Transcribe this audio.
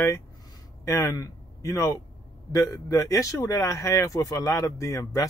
And you know, the issue that I have with a lot of the